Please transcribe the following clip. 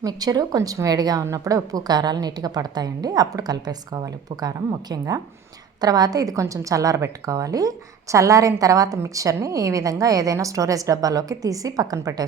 Mixture కొంచెం వేడిగా ఉన్నప్పుడు ఉప్పు కారాలు నీట్గా పడతాయండి. అప్పుడు కలిపేసుకోవాలి ఉప్పు కారం ముఖ్యంగా. తర్వాత ఇది కొంచెం చల్లారబెట్టుకోవాలి. చల్లారిన తర్వాత మిక్చర్ని ఈ విధంగా ఏదైనా స్టోరేజ్ డబ్బాలోకి తీసి పక్కన పెట్టేసుకోవాలి.